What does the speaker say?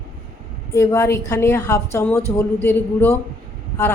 এবার এখানে হাফ চামচ হলুদের গুঁড়ো আর